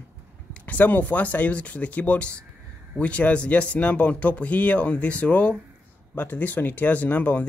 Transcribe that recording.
Some of us are used to the keyboards which has just number on top here on this row, but this one it has number on.